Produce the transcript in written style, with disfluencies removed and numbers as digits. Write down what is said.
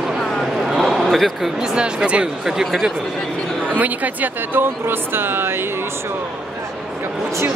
Кадетка. Не знаешь, где? Какой? Кадеты? Мы не кадеты, это он просто еще как учил.